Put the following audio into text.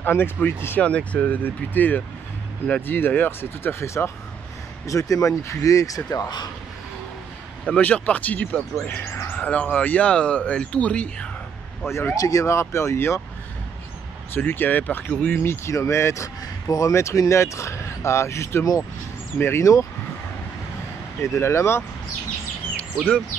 Un ex-politicien, un ex-député l'a dit d'ailleurs, c'est tout à fait ça. Ils ont été manipulés, etc. La majeure partie du peuple, ouais. Alors, il y a El Touri, on va dire le Che Guevara péruvien, celui qui avait parcouru 1000 km pour remettre une lettre à justement Merino et de la Lama, aux deux.